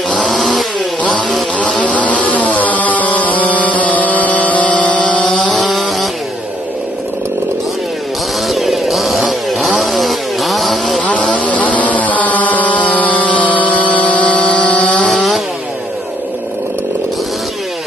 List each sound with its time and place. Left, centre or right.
0.3 s chainsaw: centre
1.8 s music: left
5.3 s a sound: centre
5.6 s chainsaw: centre
8.5 s chainsaw: centre
11.0 s a sound: left